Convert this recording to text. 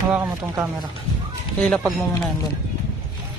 Hawakan mo tong camera. Ilapag mo muna yan doon.